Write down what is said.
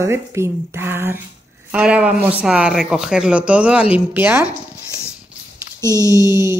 De pintar. Ahora vamos a recogerlo todo, a limpiar y